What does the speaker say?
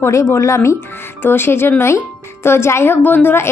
করে বললামই, তো সেজন্যই। তো যাই হোক বন্ধুরা,